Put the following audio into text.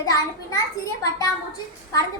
அதன் பின்னால் சிறிய பட்டாம்பூச்சி பறந்து.